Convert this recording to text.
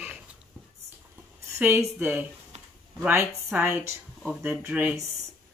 Face the right side of the dress.